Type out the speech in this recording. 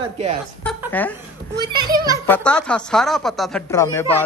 Catch है? मुझे नहीं पता। पता था, सारा पता था, ड्रामेबाज।